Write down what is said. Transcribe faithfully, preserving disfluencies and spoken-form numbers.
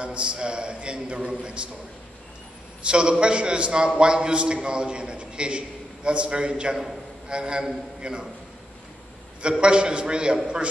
Uh, in the room next door. So the question is not why use technology in education. That's very general. And, and you know, the question is really a personal.